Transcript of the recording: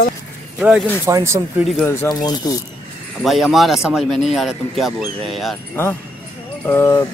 Where I can find some pretty girls, I want to. भाई, हमारा समझ में नहीं आ रहा तुम क्या बोल रहे हैं यार। हाँ।